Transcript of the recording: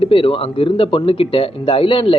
பேரும் அங்க இருந்த பொண்ணு கிட்ட இந்த ஐலாண்ட்ல